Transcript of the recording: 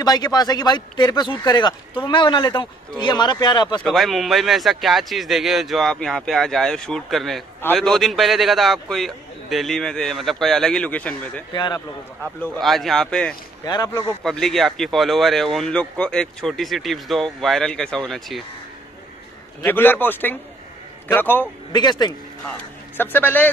भाई के पास है कि भाई तेरे पे सूट करेगा तो वो मैं बना लेता हूँ। तो ये हमारा प्यार है आपस का। तो भाई मुंबई में ऐसा क्या चीज़ देखे जो आप यहाँ पे आज आए हो शूट करने? मैं 2 दिन पहले देखा था आप कोई दिल्ली में थे, मतलब कोई अलग ही लोकेशन में थे। प्यार आप लोगों का, आप लोगों का आज यहाँ पे प्यार आप लोगों को। पब्लिक है आपकी फॉलोअर है, उन लोग को एक छोटी सी टिप्स दो, वायरल कैसा होना चाहिए? रेगुलर पोस्टिंग रखो, बिगेस्ट थिंग। हाँ, सबसे पहले।